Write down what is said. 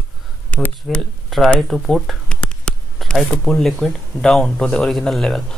which will try to pull liquid down to the original level.